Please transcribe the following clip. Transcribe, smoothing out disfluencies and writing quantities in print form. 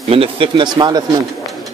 من ال thickness مالت من؟